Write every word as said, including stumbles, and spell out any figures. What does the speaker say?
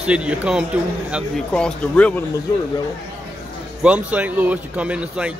City you come to after you cross the river, the Missouri River. From Saint Louis, you come into Saint